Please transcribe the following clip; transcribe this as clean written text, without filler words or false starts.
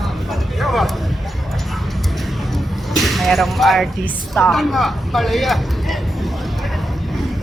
Merong artista. 唔係你啊！